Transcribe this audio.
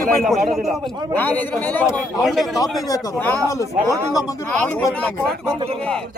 ನಾವು ಇದ್ರ ಮೇಲೆ ಕಾಪಿ ಬೇಕು, ಕೋರ್ಟಿಂದ ಬಂದಿರೋ ಆರ್ಡರ್ ಬೇಕು ನಮಗೆ. ಕೋರ್ಟ್ಗೆ ಹೋಗ್ತೀವಿ.